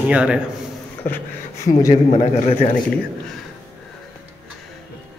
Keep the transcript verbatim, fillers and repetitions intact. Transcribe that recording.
नहीं आ रहे हैं और मुझे भी मना कर रहे थे आने के लिए।